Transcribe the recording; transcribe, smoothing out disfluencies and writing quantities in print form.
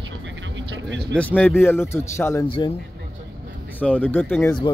This may be a little challenging. So the good thing is